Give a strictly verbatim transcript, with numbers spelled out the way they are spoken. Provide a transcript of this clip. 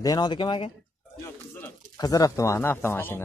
Denovnikimi aka? Yo'q, Qiziriq. Qiziriq tumani avtomashina.